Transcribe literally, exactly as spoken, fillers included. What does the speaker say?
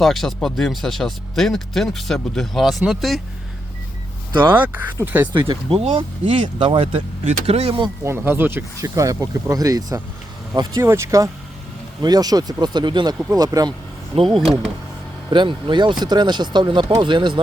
Так, зараз подивимося, зараз тинк, тинк, все буде гаснути. Так, тут хай стоїть, як було. І давайте відкриємо. Он газочок чекає, поки прогріється автівочка. Ну, я в шоці, просто людина купила прям нову гуму. Прям, ну, я у Citroen зараз ставлю на паузу, я не знаю.